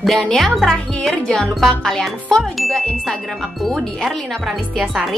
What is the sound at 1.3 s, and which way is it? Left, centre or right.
Music, centre.